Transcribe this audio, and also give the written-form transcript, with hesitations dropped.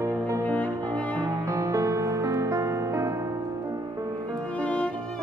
(no speech)